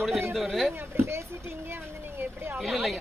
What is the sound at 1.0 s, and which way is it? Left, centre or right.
Speech, right.